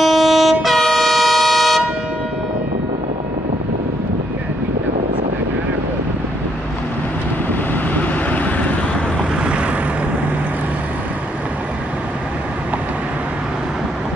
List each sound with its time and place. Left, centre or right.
0.0 s vehicle: centre
7.9 s vehicle: left
9.4 s boat: right